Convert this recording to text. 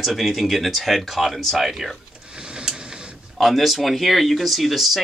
Of anything getting its head caught inside here. On this one here, you can see the same.